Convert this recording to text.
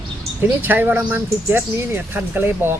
ทีนี้ชัยวรมันที่7นี้เนี่ยท่านก็เลยบอก